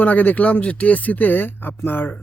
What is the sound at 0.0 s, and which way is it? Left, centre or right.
Speech, left.